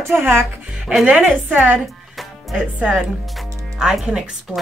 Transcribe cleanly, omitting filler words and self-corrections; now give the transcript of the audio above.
The heck? And then it said, I can explain.